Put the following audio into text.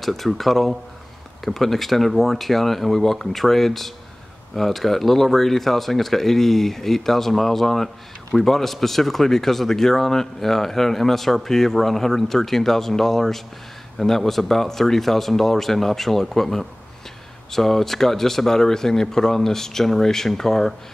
It through CUDL. Can put an extended warranty on it, and we welcome trades. It's got a little over 80,000. It's got 88,000 miles on it. We bought it specifically because of the gear on it. It had an MSRP of around $113,000, and that was about $30,000 in optional equipment. So it's got just about everything they put on this generation car.